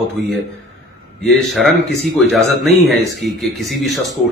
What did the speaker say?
हुई है। ये शरन किसी को इजाज़त नहीं है इसकी कि किसी भी शख्स को।